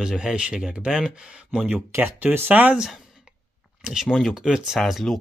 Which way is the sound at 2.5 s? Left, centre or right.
Right.